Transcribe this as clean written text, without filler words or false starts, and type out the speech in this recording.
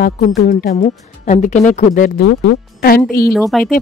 లాక్కుంటూ ఉంటాము, అందుకనే కుదరదు. అండ్ ఈ లోపు అయితే